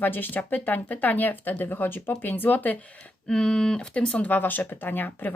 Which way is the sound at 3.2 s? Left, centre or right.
Centre.